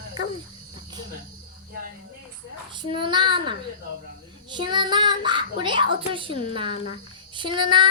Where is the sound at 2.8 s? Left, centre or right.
Centre.